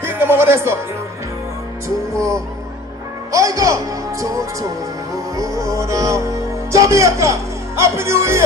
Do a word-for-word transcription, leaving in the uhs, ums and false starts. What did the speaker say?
Hit them over there, so. Two, oh, go. Two, two, now. Jamaica, Happy New Year.